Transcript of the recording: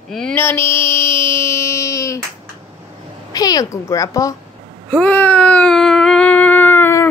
Nani! Hey, Uncle Grandpa.